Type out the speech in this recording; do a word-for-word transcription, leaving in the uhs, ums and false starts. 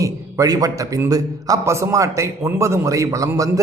வழிபட்ட பின்பு அப்பசுமாட்டை ஒன்பது முறை வலம் வந்து.